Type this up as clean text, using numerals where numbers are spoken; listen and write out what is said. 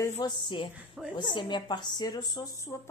Eu e você. Você é minha parceira, eu sou sua.